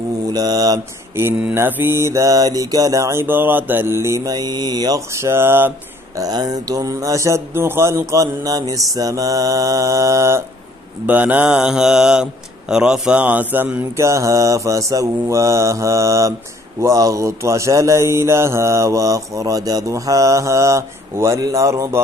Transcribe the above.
الأولى. إن في ذلك لعبرة لمن يخشى. أأنتم أشد خلقا أم السماء بناها رفع سمكها فسواها وأغطش ليلها وأخرج ضحاها والأرض.